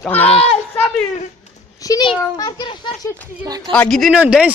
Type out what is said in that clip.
Anam. Şimdi arkadaşlar. Ha, gidin önden.